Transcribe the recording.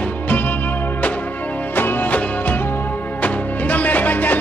Nga mer ba.